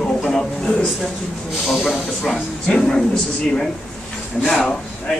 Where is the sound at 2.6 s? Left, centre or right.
Centre.